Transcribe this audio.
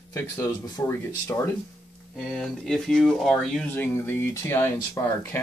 Fix those before we get started. And if you are using the TI-Nspire